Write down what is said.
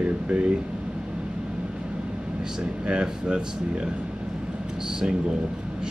Or B. I say F, that's the single.